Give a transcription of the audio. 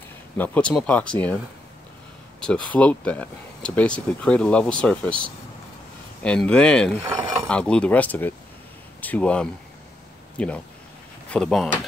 And I'll put some epoxy in to float that, to basically create a level surface. And then I'll glue the rest of it to, you know, for the bond.